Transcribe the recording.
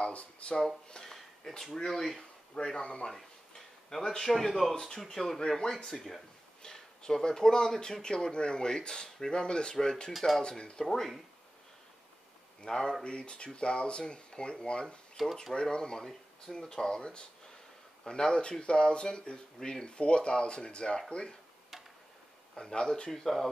So it's really right on the money. Now let's show you those 2 kilogram weights again. So if I put on the 2 kilogram weights, remember this read 2003. Now it reads 2000.1, so it's right on the money. It's in the tolerance. Another 2,000 is reading 4,000 exactly. Another 2,000.